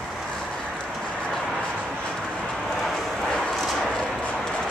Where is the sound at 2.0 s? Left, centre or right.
Centre.